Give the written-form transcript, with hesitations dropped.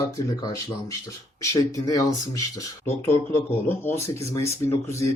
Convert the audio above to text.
Takdirle karşılanmıştır şeklinde yansımıştır. Doktor Kulakoğlu 18 Mayıs 1970.